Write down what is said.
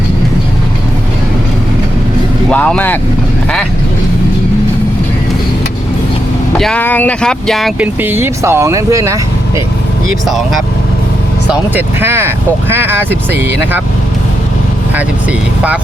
ว้าวมากฮะ ยางนะครับ ยางเป็นปี 22นั่นเพื่อนนะนี่22 ครับ 275 65 R14 นะครับ R14 ฝา